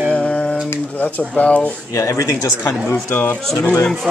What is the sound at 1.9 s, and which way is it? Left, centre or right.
Speech, left.